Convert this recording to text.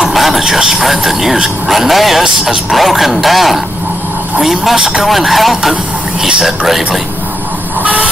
Manager spread the news. Rheneas has broken down. We must go and help him, he said bravely.